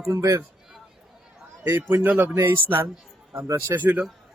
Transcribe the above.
কুম্ভের এই পুণ্য লগ্নে এই স্নান আমরা শেষ হইল।